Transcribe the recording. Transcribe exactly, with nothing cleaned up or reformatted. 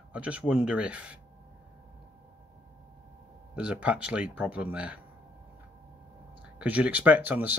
I just wonder if there's a patch lead problem there, because you'd expect on the